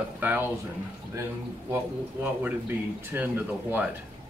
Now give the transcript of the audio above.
1,000, then what would it be? 10 to the what?